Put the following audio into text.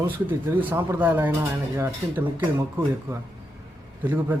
సంస్కృతి, తెలుగు సాంప్రదాయాలు అయినా ఆయనకి అత్యంత మిక్కిలి మక్కువ ఎక్కువ. తెలుగు.